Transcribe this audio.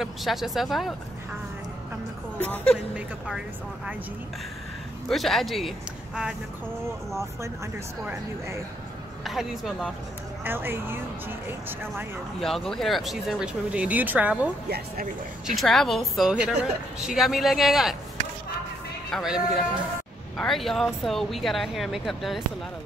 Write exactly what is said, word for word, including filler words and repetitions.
Shout yourself out. Hi, I'm Nicole Laughlin, makeup artist on I G. What's your I G? Uh, Nicole Laughlin underscore M U A. How do you spell Laughlin? L A U G H L I N. Y'all go hit her up. She's in Richmond, Virginia. Do you travel? Yes, everywhere. She travels, so hit her up. She got me looking good. All right, let me get up. All right, y'all. So we got our hair and makeup done. It's a lot of